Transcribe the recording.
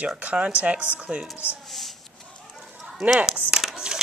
Your context clues. Next.